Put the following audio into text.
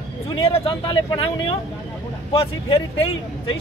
चुनेर जनताले पठाउने हो, पछि फेरि त्यही चाहिँ।